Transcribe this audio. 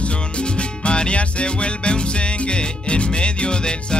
María se vuelve un sengue en medio del salón.